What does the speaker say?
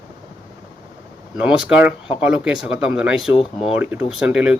নমস্কাৰ, সকলোকে স্বাগতম জনাইছোঁ মোৰ ইউটিউব চেনেললৈ।